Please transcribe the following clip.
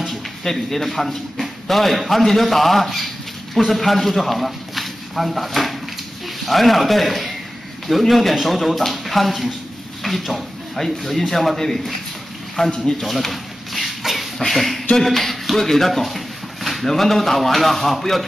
紧，这边的攀紧，对，攀紧就打，不是攀住就好了，攀打开，很好，对，有用点手肘打，攀紧一肘，还有印象吗？这边攀紧一肘那种，对，追，不会给他躲，2分钟打完了哈，不要。